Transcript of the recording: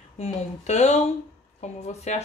Um montão, como você